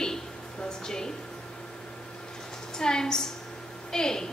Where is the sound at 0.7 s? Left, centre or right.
Centre.